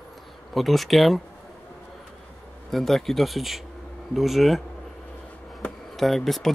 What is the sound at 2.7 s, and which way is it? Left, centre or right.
Speech, centre.